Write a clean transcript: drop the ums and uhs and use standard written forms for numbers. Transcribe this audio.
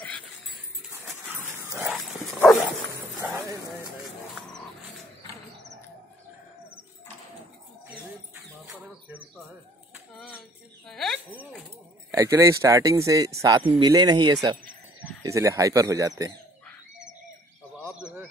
नहीं नहीं नहीं नहीं, ये भी मारता नहीं, खेलता है। हाँ, खेलता है। एक्चुअली स्टार्टिंग से साथ में मिले नहीं ये सब, इसलिए हाइपर हो जाते हैं। अब आप जो है।